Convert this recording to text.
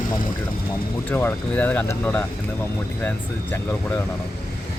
മമ്മൂട്ടിയുടെ വഴക്ക് വീരാതെ കണ്ടിട്ടുണ്ടോടാ എന്ന് മമ്മൂട്ടി ഫാൻസ് ചങ്കറപ്പുട കാണണം.